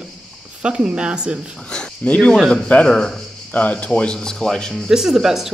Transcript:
Fucking massive. Maybe one of the better toys of this collection. This is the best toy.